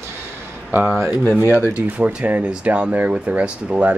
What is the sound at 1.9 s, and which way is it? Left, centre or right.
Speech, right.